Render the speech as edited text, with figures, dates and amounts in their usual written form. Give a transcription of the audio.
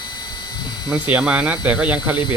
มันเสียมานะ แต่ก็ยัง calibrate.